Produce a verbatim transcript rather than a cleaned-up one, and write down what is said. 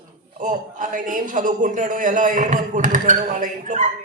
ఓ ఆయన ఏం చదువుకుంటాడో, ఎలా ఏమనుకుంటున్నాడో, వాళ్ళ ఇంట్లో.